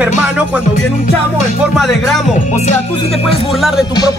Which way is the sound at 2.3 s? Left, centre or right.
Left.